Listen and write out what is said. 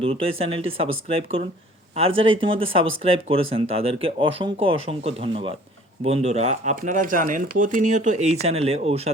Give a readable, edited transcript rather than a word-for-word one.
দ্রুত এই চ্যানেলটি সাবস্ক্রাইব করুন। আর যারা ইতিমধ্যে সাবস্ক্রাইব করেছেন তাদেরকে অসংখ্য অসংখ্য ধন্যবাদ। বন্ধুরা, আপনারা জানেন প্রতিনিয়ত এই চ্যানেলে ঔষধ।